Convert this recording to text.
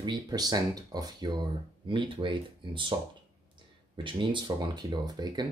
3% of your meat weight in salt, which means for 1 kilo of bacon,